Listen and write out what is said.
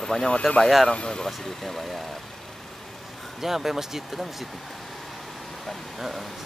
Perpanjang hotel bayar, langsung gue kasih duitnya bayar. Jangan sampai masjid, itu kan masjid nih. Heeh.